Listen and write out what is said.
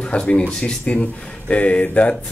Has been insisting that